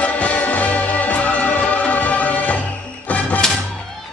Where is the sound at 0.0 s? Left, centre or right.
Left.